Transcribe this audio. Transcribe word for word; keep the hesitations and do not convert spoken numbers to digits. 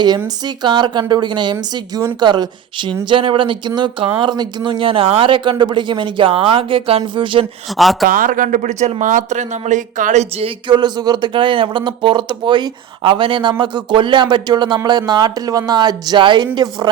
M C car കണ്ടുപിടിക്കണം, M C queen car. Shinchan ഇവിടെ നിൽക്കുന്നു, കാർ നിൽക്കുന്നു. ഞാൻ ആരെ കണ്ടുപിടിക്കും? എനിക്ക് ആകെ കൺഫ്യൂഷൻ. ആ കാർ കണ്ടുപിടിച്ചാൽ മാത്രമേ നമ്മൾ ഈ കളി ജയിക്കുള്ളൂ സുഹൃത്തുക്കളെ. അവിടെ നിന്ന് പുറത്ത് പോയി അവനെ നമുക്ക് കൊല്ലാൻ പറ്റുള്ളൂ. നമ്മളെ നാട്ടിൽ വന്ന ആ ജയൻറ്റ്.